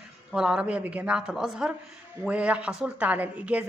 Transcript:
والعربية بجامعة الأزهر، وحصلت على الإجازة.